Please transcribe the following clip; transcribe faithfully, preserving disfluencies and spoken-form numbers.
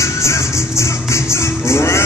Round.